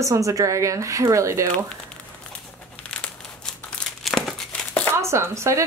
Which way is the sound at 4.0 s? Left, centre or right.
Centre.